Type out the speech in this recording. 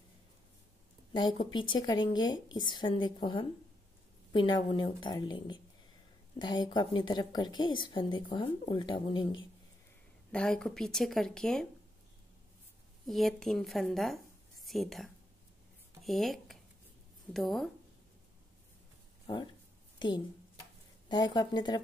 धागे को पीछे करेंगे, इस फंदे को हम बिना बुने उतार लेंगे। धागे को अपनी तरफ करके इस फंदे को हम उल्टा बुनेंगे। धागे को पीछे करके ये 3 फंदा सीधा, 1, 2 और 3। धागे को अपनी तरफ।